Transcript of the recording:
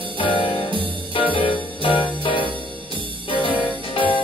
(no speech)